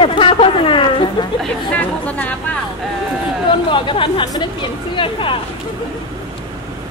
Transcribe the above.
ค่าโฆษณา ค่าโฆษณาเปล่า โดนบอกกระทันหันไม่ได้เปลี่ยนเสื้อค่ะ